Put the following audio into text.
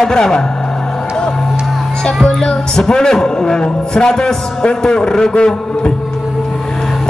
Berapa? 10. 10. 100 untuk regu B.